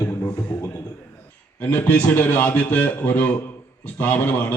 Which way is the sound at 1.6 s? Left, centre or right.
Centre.